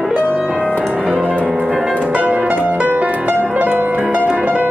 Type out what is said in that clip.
(no speech)